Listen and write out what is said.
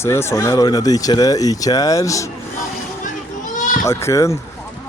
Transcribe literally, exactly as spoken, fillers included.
Soner oynadı İlker'e. İlker. Akın.